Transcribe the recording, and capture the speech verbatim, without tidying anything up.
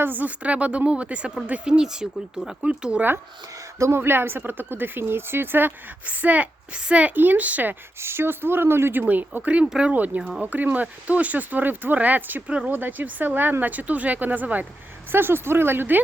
Треба домовитися про дефініцію культура. Культура, домовляємося про таку дефініцію, це все, все інше, що створено людьми, окрім природнього, окрім того, що створив творець, чи природа, чи вселенна, чи то вже як ви називаєте. Все, що створила людина.